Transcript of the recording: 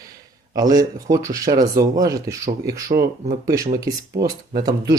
Але хочу ще раз зауважити, що якщо ми пишемо якийсь пост, ми там дуже.